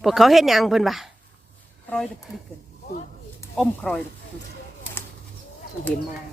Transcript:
พวกเขาเฮ็ดหยังเพิ่นว่า Kruiden plukken. Omkruiden plukken. เห็นมา